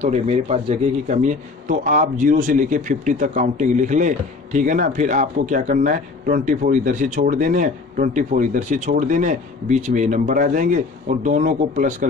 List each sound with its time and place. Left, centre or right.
0.0 s a man's voice: right